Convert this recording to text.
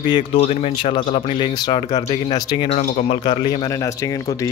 भी 1-2 दिन में इंशाअल्लाह ताला अपनी लेइंग स्टार्ट कर देगी। नेस्टिंग इन्होंने मुकम्मल कर ली है, मैंने नेस्टिंग इनको दी।